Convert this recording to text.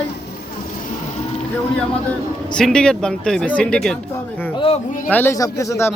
যে উনি আমাদের সিন্ডিকেট ভাঙতে হইবে, সিন্ডিকেট। হ্যাঁ, তাইলেই সব কিছু দাম।